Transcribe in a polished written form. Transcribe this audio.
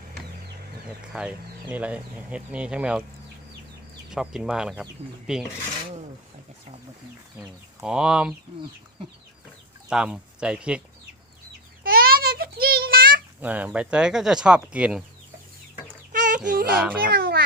เห็ดไข่อันนี้อะไรเห็ดนี่ช่างแมวชอบกินมากนะครับ ปิ้ง เออไปจะสอบหมดนี่ หอม ตำใส่พริก เอ๊ะจะกินนะ ใบเตยก็จะชอบกิน ถ้าจะกินเห็ดที่มังหว